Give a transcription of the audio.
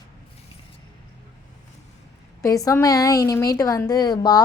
பேசாமல் இனிமேட்டு வந்து.